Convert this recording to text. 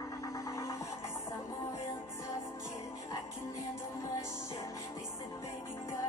'Cause I'm a real tough kid, I can handle my shit. They said, baby girl.